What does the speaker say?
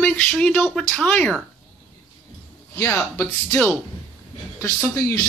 Make sure you don't retire. Yeah, but still, there's something you should.